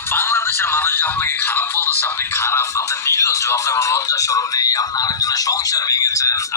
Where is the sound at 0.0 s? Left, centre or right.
Left.